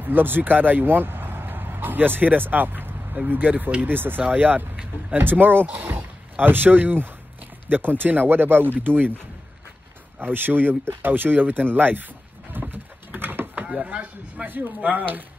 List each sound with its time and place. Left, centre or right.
0.0 s speech: right
10.1 s speech: right
12.5 s a sound: right
13.8 s speech: right
14.4 s speech: right